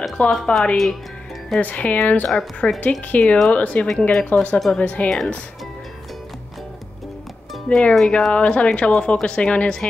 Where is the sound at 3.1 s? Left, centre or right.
Left.